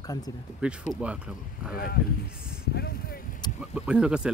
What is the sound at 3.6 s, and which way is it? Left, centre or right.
Speech, centre.